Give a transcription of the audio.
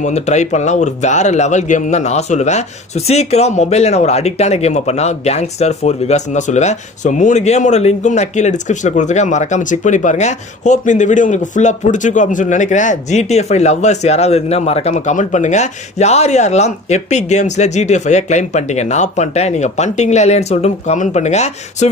வந்து ட்ரை பண்ணலாம். ஒரு வேற லெவல் கேம் தான் நான் சொல்லுவேன். ஸோ சீக்கிரம் மொபைலில் நான் ஒரு அடிக்டான கேம் பண்ணா கேங்ஸ்டர் 4 விகாஸ் தான் சொல்லுவேன். ஸோ 3 கேமோட லிங்க்கும் நான் கீழே டிஸ்கிரிப்ஷனில் கொடுத்துருக்கேன், மறக்காம செக் பண்ணி பாருங்க. ஹோப் இந்த வீடியோ உங்களுக்கு ஃபுல்லாக பிடிச்சிருக்கும் அப்படின்னு சொல்லி நினைக்கிறேன். GTA 5 lovers யாராவது இருந்தீங்கன்னா மறக்காம கமெண்ட் பண்ணுங்க. யார் யாரெல்லாம் எபிக் கேம்ஸ்ல GTA 5 claim பண்ணிட்டீங்க? நான் பண்ணிட்டேன், நீங்க பண்ணிட்டீங்களா இல்லையான்னு சொல்லிட்டு கமெண்ட் பண்ணுங்க. ஸோ.